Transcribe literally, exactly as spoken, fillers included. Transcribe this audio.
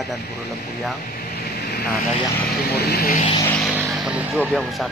Dan Pura Lempuyang. Nah, dan yang ke timur ini menuju objek wisata.